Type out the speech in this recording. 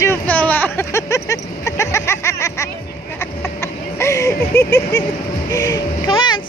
Shoe fell off. Come on.